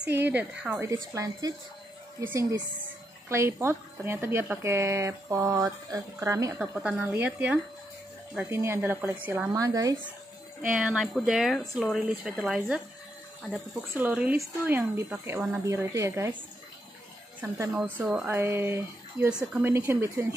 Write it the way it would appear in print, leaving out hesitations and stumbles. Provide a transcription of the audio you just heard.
See that how it is planted using this clay pot. Ternyata dia pakai pot keramik atau pot tanah liat ya. Berarti ini adalah koleksi lama, guys. And I put there slow release fertilizer. Ada pupuk slow release tuh yang dipakai warna biru itu ya, guys. Sometimes also I use a combination between.